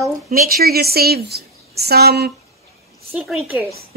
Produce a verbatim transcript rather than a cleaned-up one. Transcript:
Make sure you save some Sea creatures.